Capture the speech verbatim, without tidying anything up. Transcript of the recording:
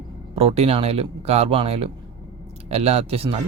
Protein ആണേലും കാർബാണേലും എല്ലാം അത്യാവശ്യം നല്ല.